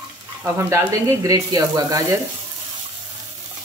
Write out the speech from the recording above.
अब हम डाल देंगे ग्रेट किया हुआ गाजर।